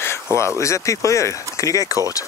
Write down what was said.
Wow, is there people here? Can you get caught?